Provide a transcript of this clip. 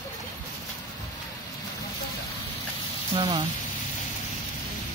Mama.